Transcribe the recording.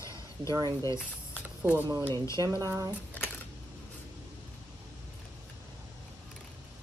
During this full moon in Gemini.